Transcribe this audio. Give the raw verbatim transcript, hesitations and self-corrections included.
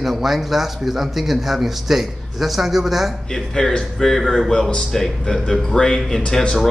In a wine glass, because I'm thinking of having a steak. Does that sound good with that? It pairs very, very well with steak. The, the great intense aroma.